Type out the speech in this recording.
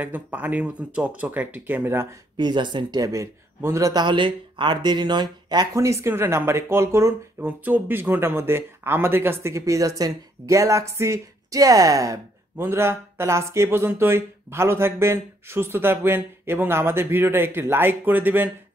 একদম পানির মতন চকচকে একটি ক্যামেরা পেয়ে যাচ্ছেন ট্যাবের। বন্ধুরা, তাহলে আর দেরি নয়, এখনই স্ক্রিনের নাম্বারে কল করুন এবং 24 ঘন্টার মধ্যে আমাদের কাছ থেকে পেয়ে যাচ্ছেন গ্যালাক্সি ট্যাব। বন্ধুরা, তাহলে আজকে এই পর্যন্তই। ভালো থাকবেন, সুস্থ থাকবেন এবং আমাদের ভিডিওটা একটি লাইক করে দিবেন।